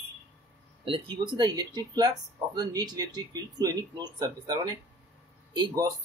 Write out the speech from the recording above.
তাহলে কি বলছে? The electric flux of the net electric field through any closed surface. তার মানে এই গস।